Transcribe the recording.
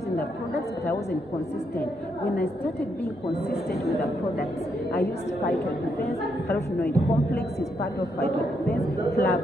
The products, but I wasn't consistent. When I started being consistent with the products, I used Phytodefense, carotenoid complex is part of Phytodefense,